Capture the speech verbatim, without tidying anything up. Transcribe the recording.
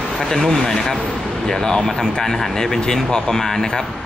ก็จะนุ่มหน่อยนะครับ เดี๋ยวเราเอามาทำการหั่นให้เป็นชิ้นพอประมาณนะครับ